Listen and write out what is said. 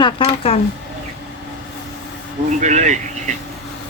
หนักเท่ากัน คูณไปเลย